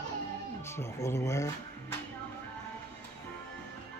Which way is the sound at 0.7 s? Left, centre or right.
Centre.